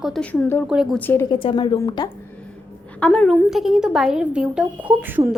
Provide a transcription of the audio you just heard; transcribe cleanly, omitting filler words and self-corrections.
কত সুন্দর করে গুছিয়ে রেখেছে আমার রুমটা। আমার রুম থেকে কিন্তু বাইরের ভিউটাও খুব সুন্দর।